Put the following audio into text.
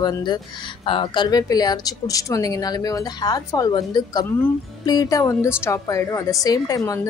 வந்து கருவேப்பிலை அரைச்சி குடிச்சிட்டு வந்தீங்கனாலுமே வந்து ஹேர் ஃபால் வந்து கம்ப்ளீட்டாக வந்து ஸ்டாப் ஆகிடும். At the same time வந்து.